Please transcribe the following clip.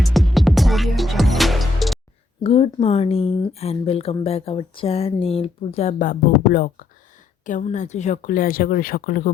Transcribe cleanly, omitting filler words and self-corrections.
Good morning and welcome back our channel Puja Babu blog. কেমন আছো সকলে? আশা করি সকলে খুব।